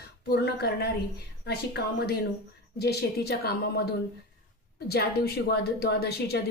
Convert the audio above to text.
पूर्ण करणारी अशी कामधेनू, जे शेतीच्या कामामधून ज्या दिवशी द्वादशीच्या.